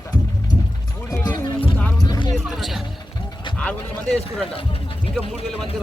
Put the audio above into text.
3000 600 మంది వేసుకురంట, 600 మంది వేసుకురంట. ఇంకా 3000 మంది.